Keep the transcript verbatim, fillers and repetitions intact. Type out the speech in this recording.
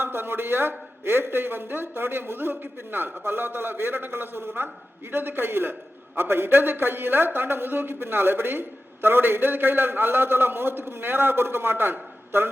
தன்னுடைய ஏட்டை வந்து தன்னுடைய முதுகுக்கு பின்னால். அப்ப அல்லாஹ் தாலா வேற இடங்கள்ல சொல்கிறான் இடது கையில. அப்ப இடது கையில தன்னோட முதுகுக்கு பின்னால். எப்படி தன்னுடைய இடது கையில அல்லாஹ் தாலா முகத்துக்கு நேராக கொடுக்க மாட்டான். தன்னுடைய.